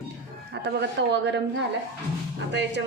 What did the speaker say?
आता बघा, तवा गरम झाला. आता याच्या.